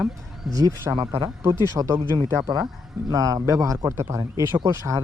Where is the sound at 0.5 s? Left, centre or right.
Right.